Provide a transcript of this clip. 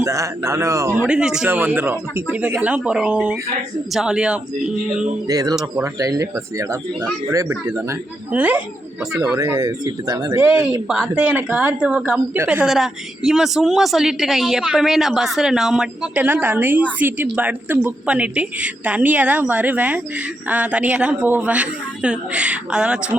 நானும் முடிஞ்சிச்சு. வந்துடும். இப்போ கிளம்ப போகிறோம் ஜாலியாக. டேய், எதில் போகிறோம்? ட்ரெயின்லேயே பஸ்லையாடா? ஒரே பெட்டு தானே? என்னது? பஸ்ஸில் ஒரே சீட்டு தானே? டேய், பார்த்தேன் எனக்கு கார்த்து கம்பி பேசாதடா. இவன் சும்மா சொல்லிட்டு இருக்கான். எப்பவுமே நான் பஸ்ஸில் நான் மட்டும்தான் தனி சீட்டு படுத்து புக் பண்ணிவிட்டு தனியாக தான் வருவேன், தனியாக தான் போவேன். அதெல்லாம் சும்மா.